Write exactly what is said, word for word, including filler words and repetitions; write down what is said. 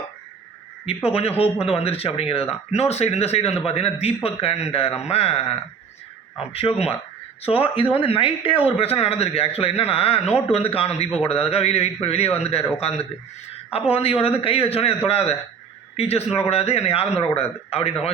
இப்போ கொஞ்சம் ஹோப் வந்து வந்துருச்சு அப்படிங்கிறது தான். இன்னொரு சைடு, இந்த சைடு வந்து பார்த்தீங்கன்னா தீபக் அண்ட் நம்ம அஹ், சிவகுமார். ஸோ இது வந்து நைட்டே ஒரு பிரச்சனை நடந்திருக்கு. ஆக்சுவலாக என்னன்னா, நோட்டு வந்து காணும் தீபக்கோடது. அதுக்காக வெளியே வெயிட் பண்ணி வெளியே வந்துட்டார் உட்காந்துட்டு. அப்போ வந்து இவர் வந்து கை வச்சோன்னே, என்னை தொடாத, டீச்சர்ஸ் தொடக்கூடாது, என்னை யாரும் தொடக்கூடாது அப்படின்ற மாதிரி.